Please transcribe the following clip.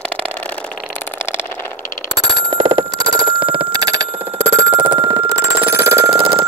(no speech)